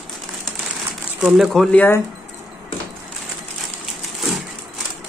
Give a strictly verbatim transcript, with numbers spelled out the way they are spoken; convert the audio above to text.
इसको हमने खोल लिया है।